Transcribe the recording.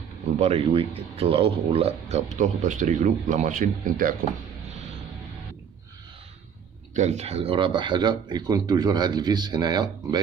ال barre aiguille تطلعوه ولا تهبطوه باش تريقلو la machine نتاعكم. ثالث رابع حاجة يكون toujours هاد ال vis هنايا.